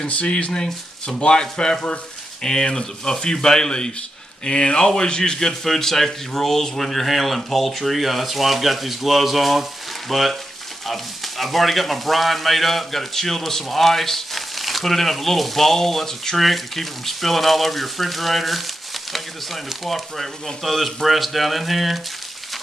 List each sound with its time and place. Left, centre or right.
0.0 s speech: left; by 22.0 s centre